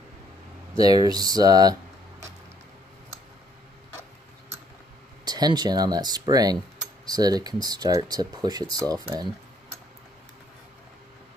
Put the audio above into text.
There's tension on that spring so that it can start to push itself in.